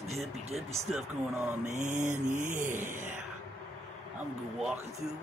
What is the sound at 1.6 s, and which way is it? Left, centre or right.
Speech, right.